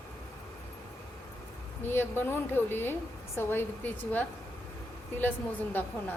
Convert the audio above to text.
मी एक बनवून ठेवली सवाई भित्तीची वात, तिलाच मोजून दाखवणार.